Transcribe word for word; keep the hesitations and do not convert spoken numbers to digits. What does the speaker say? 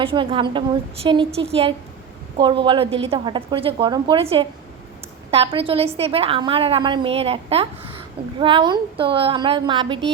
সময় ঘামটা মুছে নিচ্ছি, কি আর করবো বলো, দিল্লিতে হঠাৎ করে যে গরম পড়েছে। তারপরে চলে এসেছে এবার আমার আর আমার মেয়ের একটা গ্রাউন্ড। তো আমরা মা বেটি।